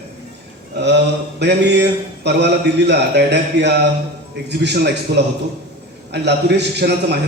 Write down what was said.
भैया, मी परवाला दिल्लीला डायडॅक या एक्झिबिशनला, एक्सपोला होतो आणि लातूर हे शिक्षणाचं माहेर.